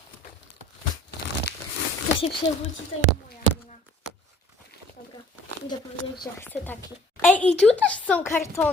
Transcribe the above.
To się przewróci, to nie moja wina. Dobra, idę powiedzieć, że chcę taki. Ej, i tu też są kartony.